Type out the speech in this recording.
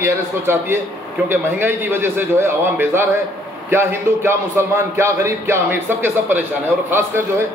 TRS को चाहती है, क्योंकि महंगाई की वजह से जो है अवाम बेजार है। क्या हिंदू, क्या मुसलमान, क्या गरीब, क्या अमीर, सबके सब परेशान है। और खासकर जो है।